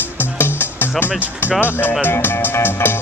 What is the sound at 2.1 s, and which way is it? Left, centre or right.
Music, left.